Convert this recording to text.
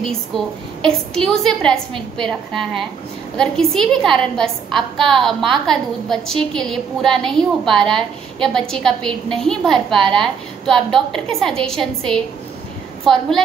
Babies को exclusive breast milk पे रखना है। अगर किसी भी कारणवश आपका माँ का दूध बच्चे के लिए पूरा नहीं हो पा रहा है या बच्चे का पेट नहीं भर पा रहा है, तो आप डॉक्टर के सजेशन से फार्मूला।